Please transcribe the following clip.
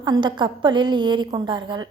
அந்தக் கப்பலில் ஏறிக் கொண்டார்கள்.